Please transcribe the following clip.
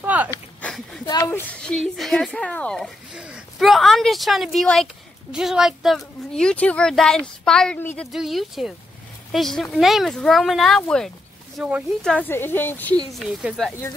Fuck. That was cheesy as hell. Bro, I'm just trying to be like, just like the YouTuber that inspired me to do YouTube. His name is Roman Atwood. So when he does it, it ain't cheesy, because you're